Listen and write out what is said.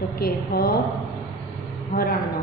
તો કે હ હરણનો.